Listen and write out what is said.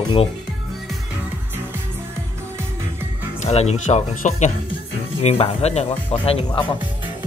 Nguồn. Đây là những sò công suất nha, nguyên bản hết nha các bác, có thấy những con ốc không?